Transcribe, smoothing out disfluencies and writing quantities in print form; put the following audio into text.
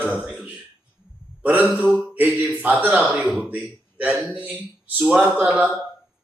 जायचे. परंतु हे जे फादर आब्रिव होते, त्यांनी सुवार्ताला.